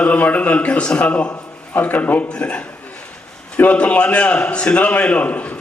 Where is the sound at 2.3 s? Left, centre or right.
Left.